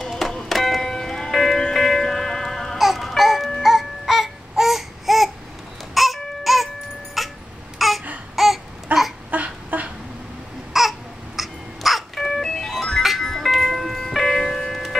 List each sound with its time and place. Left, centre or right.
0.0 s music: centre
0.5 s a sound: centre
1.6 s music: centre
3.2 s music: centre
3.6 s baby cry: centre
7.2 s a sound: centre
8.9 s a sound: right
10.7 s babbling: centre
12.2 s ice cream truck: centre
13.2 s music: centre
13.5 s music: centre